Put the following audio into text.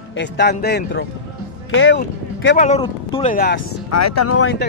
Están dentro. ¿Qué valor tú le das a esta nueva integración?